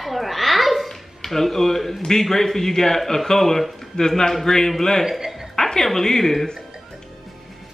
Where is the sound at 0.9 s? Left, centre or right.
Centre.